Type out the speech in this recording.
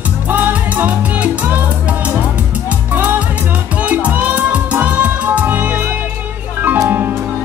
Why don't they call? Why don't they call me?